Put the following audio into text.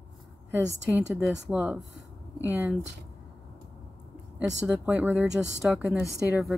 has tainted this love, and it's to the point where they're just stuck in this state of